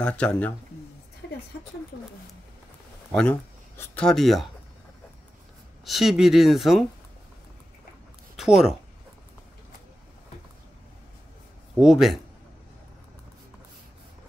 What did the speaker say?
낫지 않냐? 스타리아 4천 정도. 아니요. 스타리아 11인승 투어러 5밴.